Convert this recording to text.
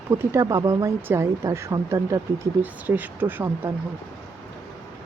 প্রতিটা বাবা মাই চায় তার সন্তানটা পৃথিবীর শ্রেষ্ঠ সন্তান হোক।